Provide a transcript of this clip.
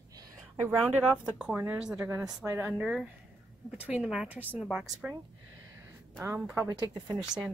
I rounded off the corners that are going to slide under between the mattress and the box spring. Probably take the finish sand.